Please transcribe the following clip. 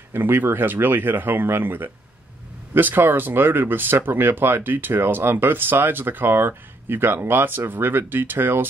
and Weaver has really hit a home run with it. This car is loaded with separately applied details. On both sides of the car, you've got lots of rivet details.